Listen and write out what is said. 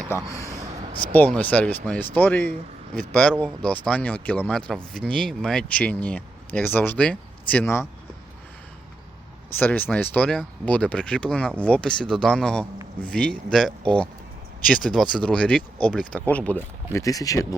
З повною сервісною історією від першого до останнього кілометра в Німеччині. Як завжди, ціна, сервісна історія буде прикріплена в описі до даного відео. Чистий 22 рік, облік також буде 2020.